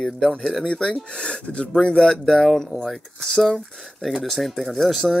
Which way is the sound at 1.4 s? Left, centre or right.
Left.